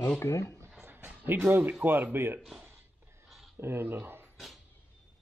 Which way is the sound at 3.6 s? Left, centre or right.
Right.